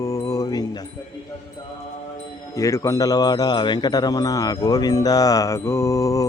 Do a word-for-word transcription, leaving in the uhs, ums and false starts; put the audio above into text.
Govinda. Edukondalavada Venkataramana Govinda go.